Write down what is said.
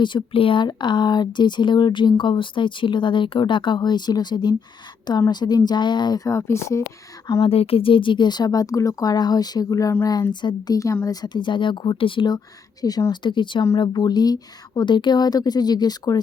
কিছু প্লেয়ার আর যে ছেলেগুলো ড্রিঙ্ক অবস্থায় ছিল তাদেরকেও ডাকা হয়েছিল সেদিন। তো আমরা সেদিন যাই আইএফএ অফিসে, আমাদেরকে যে জিজ্ঞাসাবাদগুলো করা হয় সেগুলো আমরা অ্যান্সার দিই, আমাদের সাথে যা যা ঘটেছিলো সে সমস্ত কিছু আমরা বলি। ওদেরকে হয়তো কিছু জিজ্ঞেস করে।